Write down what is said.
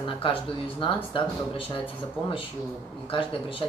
На каждую из нас, да, кто обращается за помощью, и каждый обращается.